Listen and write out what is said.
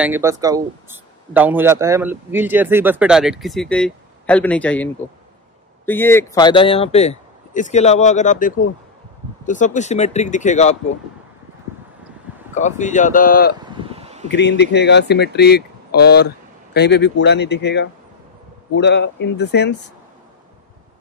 जाएंगे, बस का वो डाउन हो जाता है, मतलब व्हील चेयर से ही बस पे डायरेक्ट, किसी की हेल्प नहीं चाहिए इनको। तो ये एक फ़ायदा है यहाँ पे। इसके अलावा अगर आप देखो तो सब कुछ सिमेट्रिक दिखेगा आपको, काफ़ी ज़्यादा ग्रीन दिखेगा, सिमेट्रिक, और कहीं पे भी कूड़ा नहीं दिखेगा। कूड़ा in the sense.